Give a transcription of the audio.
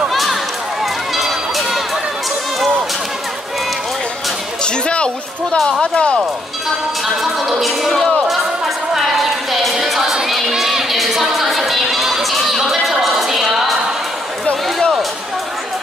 진세야 50초다 하자. 남성부 노기 프로 플러스 88 김대준 선수님, 김윤성 선수님 지금 2번 매트로 와주세요. 진세야 움직여.